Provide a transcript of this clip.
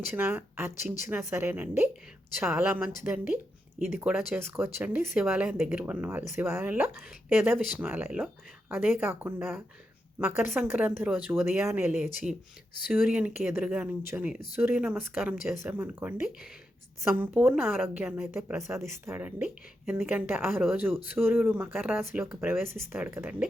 అర్చించినా సరేనండి, చాలా మంచిదండి. ఇది కూడా చేసుకోవచ్చండి. శివాలయం దగ్గర ఉన్న వాళ్ళు శివాలయంలో లేదా విష్ణువాలయంలో. అదే కాకుండా మకర సంక్రాంతి రోజు ఉదయాన్నే లేచి సూర్యునికి ఎదురుగా నించొని సూర్య నమస్కారం చేసామనుకోండి, సంపూర్ణ ఆరోగ్యాన్ని అయితే ప్రసాదిస్తాడండి. ఎందుకంటే ఆ రోజు సూర్యుడు మకర రాశిలోకి ప్రవేశిస్తాడు కదండి.